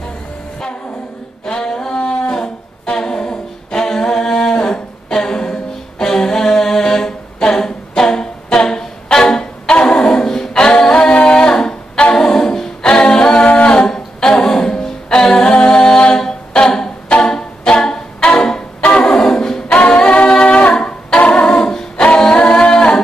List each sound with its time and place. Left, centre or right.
1.4 s a sound: centre
2.0 s a sound: left
2.3 s humming: centre
4.6 s music: centre
11.2 s a capella: left
13.4 s humming: left
13.7 s music: centre
15.3 s a capella: left
17.2 s music: centre
19.1 s a capella: centre
19.7 s a capella: left
21.5 s a capella: centre
22.5 s a capella: left